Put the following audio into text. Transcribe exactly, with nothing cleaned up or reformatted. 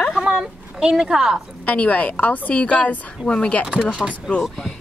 Come on, in the car. Anyway, I'll see you guys when we get to the hospital.